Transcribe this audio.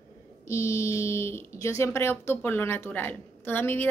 Y yo siempre opto por lo natural. Toda mi vida.